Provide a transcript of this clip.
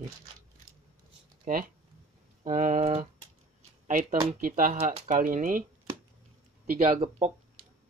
Oke, item kita kali ini 3 gepok.